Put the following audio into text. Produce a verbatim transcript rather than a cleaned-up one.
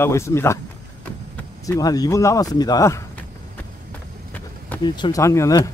하고 있습니다. 지금 한 이 분 남았습니다. 일출 장면을.